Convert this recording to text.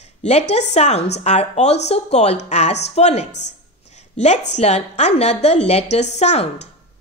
Letter sounds are also called as phonics. Let's learn another letter sound.